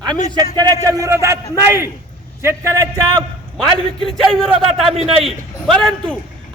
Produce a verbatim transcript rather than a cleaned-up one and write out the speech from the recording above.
आम्ही शेतकऱ्याच्या विरोधात नाही, शेतकऱ्याच्या माल विक्रीच्या विरोधात आम्ही नाही, परंतु.